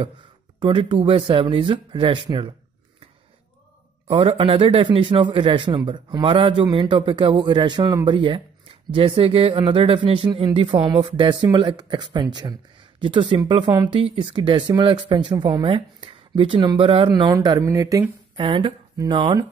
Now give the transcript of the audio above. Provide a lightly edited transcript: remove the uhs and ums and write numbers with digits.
22 by 7 is rational. और another definition of irrational number, हमारा जो मेन टॉपिक है वो इरेशनल नंबर ही है। जैसे कि another definition in the form of decimal expansion, जो तो सिंपल फॉर्म थी, इसकी decimal expansion form है which number are non terminating and non।